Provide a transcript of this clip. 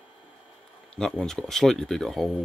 That one's got a slightly bigger hole.